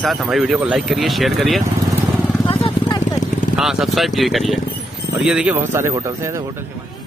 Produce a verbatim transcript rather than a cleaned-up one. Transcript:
साथ हमारी वीडियो को लाइक करिए, शेयर करिए, और सब्सक्राइब करिए। हाँ सब्सक्राइब भी करिए। और ये देखिए बहुत सारे होटल्स हैं, होटल।